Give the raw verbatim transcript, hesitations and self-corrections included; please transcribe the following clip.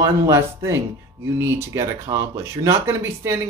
One less thing you need to get accomplished. You're not gonna be standing